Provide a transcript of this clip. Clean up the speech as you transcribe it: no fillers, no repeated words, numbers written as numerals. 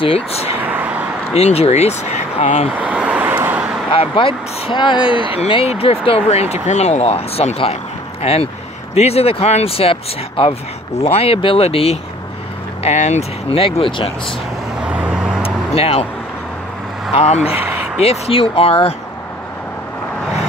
Injuries, but may drift over into criminal law sometime. And these are the concepts of liability and negligence. Now, if you are